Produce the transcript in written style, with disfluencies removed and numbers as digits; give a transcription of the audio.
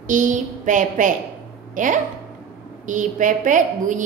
E pepet, ya. E pepet bunyi.